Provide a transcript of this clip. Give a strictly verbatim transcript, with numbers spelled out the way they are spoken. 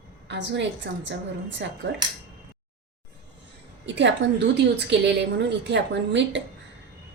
अजून एक चमचा भरून साखर. इथे आपण दूध यूज केलेले म्हणून इथे आपण मीठ.